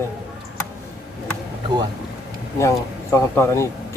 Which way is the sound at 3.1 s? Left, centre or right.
Centre.